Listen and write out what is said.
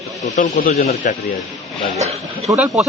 Total কতজনের চাকরি আছে? টোটাল।